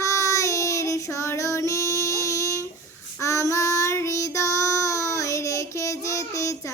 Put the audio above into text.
ভাইয়ের স্মরণে আমার হৃদয় রেখে যেতে।